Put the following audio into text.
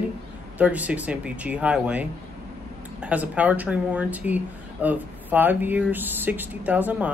36 MPG highway. Has a powertrain warranty of 5 years, 60,000 miles.